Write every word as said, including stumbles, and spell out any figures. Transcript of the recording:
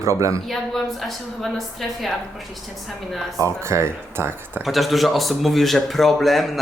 Problem. Ja byłam z Asią chyba na strefie, a wy poszliście sami na Okej, tak, tak. Chociaż dużo osób mówi, że Problem.